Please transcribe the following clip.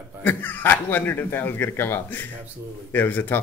I wondered if that was going to come up. Absolutely. It was a tough.